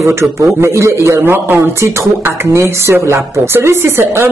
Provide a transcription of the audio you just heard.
Votre peau, mais il est également anti-trou acné sur la peau. Celui-ci, c'est un